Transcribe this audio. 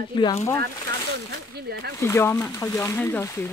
เหลืองบ่ สามต้นทั้งที่เหลือทั้ง ที่ย้อมอ่ะ เขาย้อมให้เราสี